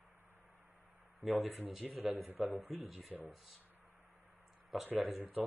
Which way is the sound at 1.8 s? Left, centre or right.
Right.